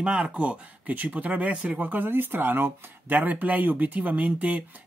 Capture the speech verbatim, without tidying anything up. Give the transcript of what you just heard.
Marco che ci potrebbe essere qualcosa di strano, dal replay obiettivamente.